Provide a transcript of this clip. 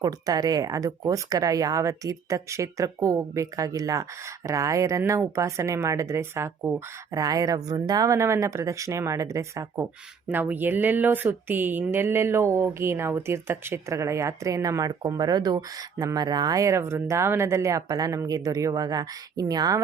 ಕೊಡ್ತಾರೆ. ಅದಕ್ಕೋಸ್ಕರ ಯಾವ ತೀರ್ಥಕ್ಷೇತ್ರಕ್ಕೂ ಹೋಗಬೇಕಾಗಿಲ್ಲ. ರಾಯರನ್ನು ಉಪಾಸನೆ ಮಾಡಿದ್ರೆ ಸಾಕು, ರಾಯರ ವೃಂದಾವನವನ್ನು ಪ್ರದಕ್ಷಿಣೆ ಮಾಡಿದ್ರೆ ಸಾಕು. ನಾವು ಎಲ್ಲೆಲ್ಲೋ ಸುತ್ತಿ ಇನ್ನೆಲ್ಲೆಲ್ಲೋ ಹೋಗಿ ನಾವು ತೀರ್ಥಕ್ಷೇತ್ರಗಳ ಯಾತ್ರೆಯನ್ನು ಮಾಡ್ಕೊಂಬರೋದು ನಮ್ಮ ರಾಯರ ವೃಂದಾವನದಲ್ಲೇ ಆ ಫಲ ನಮಗೆ ದೊರೆಯುವಾಗ ಇನ್ಯಾವ.